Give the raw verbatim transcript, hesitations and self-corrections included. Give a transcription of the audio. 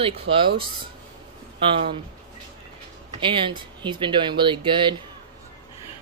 Really close. Um, and he's been doing really good.